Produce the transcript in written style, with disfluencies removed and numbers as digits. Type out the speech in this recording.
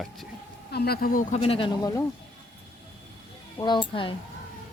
আমরা খাবো, ও খাবে না কেন বলো? ওরাও খায়।